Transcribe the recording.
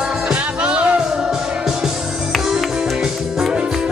Bravo!